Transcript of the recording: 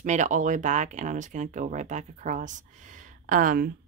Made it all the way back, and I'm just going to go right back across.